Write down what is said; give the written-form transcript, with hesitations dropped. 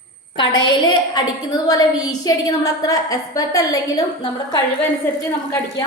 കടയിൽ അടിക്കുന്നത് പോലെ വീശി അടിക്കാൻ നമ്മൾ അത്ര എക്സ്പെർട്ട് അല്ലെങ്കിലും നമ്മുടെ കഴിവനുസരിച്ച് നമുക്ക് അടിക്കാം.